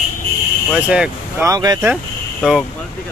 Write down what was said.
वैसे गांव गए थे तो।